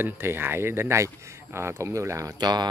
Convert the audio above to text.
Thì hãy đến đây, cũng như là cho.